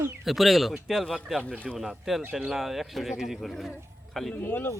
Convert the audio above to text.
এই পড়ে গেল। ওই তেল বাদ দিয়ে আপনি দিব না, তেল তেল না 100 টাকা কেজি করবেন খালি।